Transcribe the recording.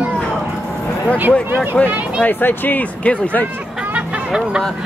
Right quick, right quick. Hey, say cheese. Kinsley, say cheese. Never mind.